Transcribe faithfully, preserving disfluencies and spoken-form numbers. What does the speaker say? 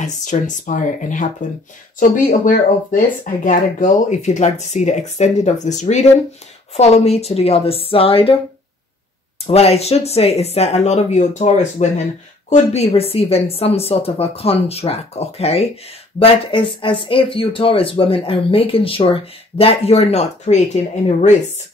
Has transpired and happened. So be aware of this. I gotta go. If you'd like to see the extended of this reading, follow me to the other side. What I should say is that a lot of you Taurus women could be receiving some sort of a contract, okay? But it's as if you Taurus women are making sure that you're not creating any risk.